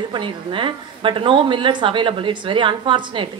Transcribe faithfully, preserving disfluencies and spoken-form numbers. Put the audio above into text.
இது பண்ணிட்டு இருந்தேன். But no millets available. It's very unfortunate.